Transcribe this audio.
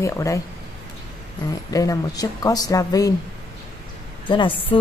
Hiệu ở đây. Đấy, đây là một chiếc Coslavin rất là xưa.